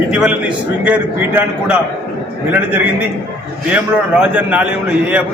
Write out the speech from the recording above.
ఇటీవల శృంగేరి పీఠాన్ని కూడా వెళ్ళడం జరిగింది. వేములవాడ రాజన్న ఆలయంలో ఏ